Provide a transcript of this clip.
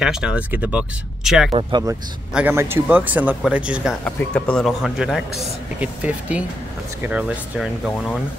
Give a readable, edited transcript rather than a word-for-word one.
Cash now, let's get the books. Check. Or Publix. I got my two books and look what I just got. I picked up a little 100X. I get 50. Let's get our Listerine going on.